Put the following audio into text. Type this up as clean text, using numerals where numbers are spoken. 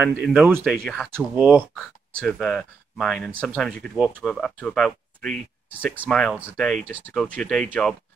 And in those days, you had to walk to the mine, and sometimes you could walk up to about 3 to 6 miles a day just to go to your day job.